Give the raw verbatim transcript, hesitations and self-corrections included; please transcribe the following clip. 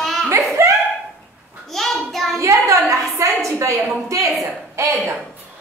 مثل يد. يد. أحسنتي بيا، ممتازة. آدم.